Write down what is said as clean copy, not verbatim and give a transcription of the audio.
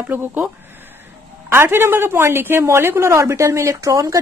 आप लोगों को। आठवें नंबर का पॉइंट लिखे, मॉलिक्यूलर ऑर्बिटल में इलेक्ट्रॉन का।